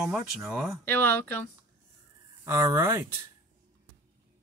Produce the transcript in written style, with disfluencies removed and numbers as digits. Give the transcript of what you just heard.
Much, Noah. You're welcome. All right.